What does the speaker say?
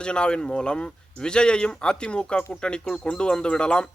யோஜனாவின் மூலம் விஜயையும் அதிமுக கூட்டணிக்குள் கொண்டு வந்து விடலாம்.